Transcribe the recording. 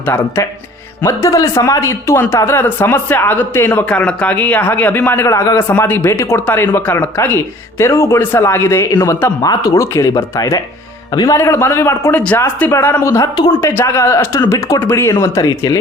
ಇದ್ದಾರಂತೆ. ಮಧ್ಯದಲ್ಲಿ ಸಮಾಧಿ ಇತ್ತು ಅಂತ ಆದ್ರೆ ಅದಕ್ಕೆ ಸಮಸ್ಯೆ ಆಗುತ್ತೆ ಎನ್ನುವ ಕಾರಣಕ್ಕಾಗಿ, ಹಾಗೆ ಅಭಿಮಾನಿಗಳು ಆಗಾಗ ಸಮಾಧಿಗೆ ಭೇಟಿ ಕೊಡ್ತಾರೆ ಎನ್ನುವ ಕಾರಣಕ್ಕಾಗಿ ತೆರವುಗೊಳಿಸಲಾಗಿದೆ ಎನ್ನುವಂಥ ಮಾತುಗಳು ಕೇಳಿ ಬರ್ತಾ ಇದೆ. ಅಭಿಮಾನಿಗಳು ಮನವಿ ಮಾಡಿಕೊಂಡು ಜಾಸ್ತಿ ಬೇಡ, ನಮಗೊಂದು 10 ಗುಂಟೆ ಜಾಗ ಅಷ್ಟನ್ನು ಬಿಟ್ಕೊಟ್ಟು ಬಿಡಿ ಎನ್ನುವಂಥ ರೀತಿಯಲ್ಲಿ.